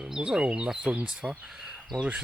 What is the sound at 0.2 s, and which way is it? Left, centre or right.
Speech, centre.